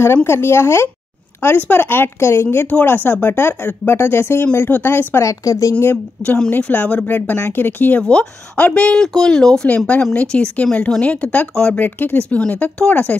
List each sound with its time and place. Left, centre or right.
0.0 s speech: left
2.4 s speech: left
5.2 s a woman's voice: left
6.5 s speech: left
7.1 s speech: left
8.0 s speech: centre
11.8 s speech: left
12.2 s speech: centre